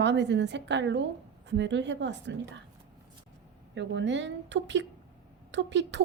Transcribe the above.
마음에 드는 색깔로 구매를 해보았습니다. 요거는 토피톡.